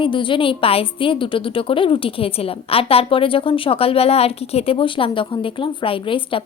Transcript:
দুজনেই পায়েস দিয়ে দুটো দুটো করে রুটি খেয়েছিলাম। আর তারপরে যখন সকালবেলা আর কি খেতে বসলাম, তখন দেখলাম ফ্রাইড রাইসটা।